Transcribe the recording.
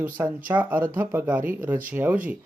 दिवसांच्या अर्धपगारी रजेऐवजी.